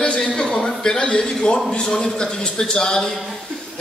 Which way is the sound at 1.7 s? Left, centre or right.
Left.